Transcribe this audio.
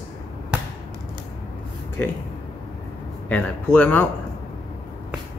Okay, and I pull them out.